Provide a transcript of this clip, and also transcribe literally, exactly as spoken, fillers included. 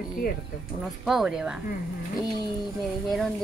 Es cierto. Uno es pobre, va. Uh-huh. Y me dijeron.